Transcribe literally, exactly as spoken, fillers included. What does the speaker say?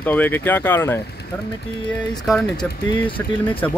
तो वे के क्या कारण है? सर मिट्टी ये इस कारण नहीं चपती, स्टील मिक्स है।